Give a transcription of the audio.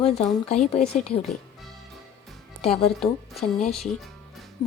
जाऊन काही पैसे ठेवले. त्यावर तो संन्याशी.